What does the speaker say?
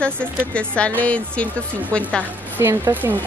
Este te sale en 150. 150.